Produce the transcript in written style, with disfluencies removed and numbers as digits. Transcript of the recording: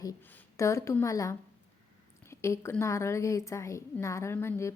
तर तुम्हाला एक नारळ घ्यायचा आहे. नारळ म्हणजे.